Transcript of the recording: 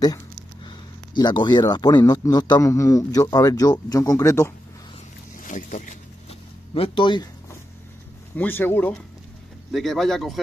Y la cogiera las pone. No estamos muy... Yo, a ver, yo en concreto, ahí está. No estoy muy seguro de que vaya a coger.